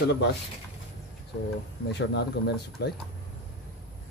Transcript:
Sa labas. So, measure natin kung meron supply.